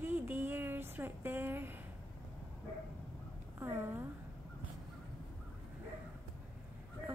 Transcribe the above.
Three deers right there. Aww.